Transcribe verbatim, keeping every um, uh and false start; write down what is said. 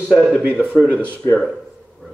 Said to be the fruit of the Spirit.